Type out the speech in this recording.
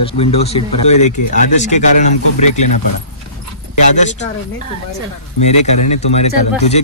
Window seat पर। तो ये देखिए, आदर्श के कारण हमको ब्रेक लेना पड़ा। आदर्श, मेरे कारण नहीं, तुम्हारे कारण। तुझे।